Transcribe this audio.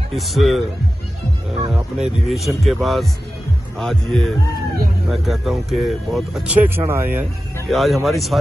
इस अपने अधिवेशन के बाद आज ये मैं कहता हूं कि बहुत अच्छे क्षण आए हैं कि आज हमारी।